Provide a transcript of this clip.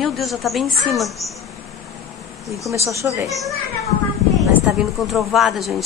Meu Deus, já tá bem em cima. E começou a chover. Mas tá vindo com trovada, gente.